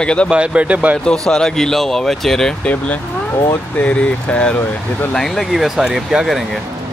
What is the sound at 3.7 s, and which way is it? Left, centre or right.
Speech, centre.